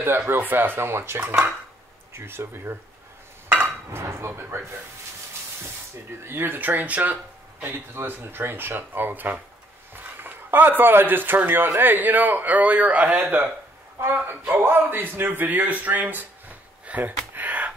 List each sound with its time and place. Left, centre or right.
0.0 s speech: right
3.9 s dishes: right
4.3 s speech: right
6.2 s a man's voice: right
7.6 s a man's voice: right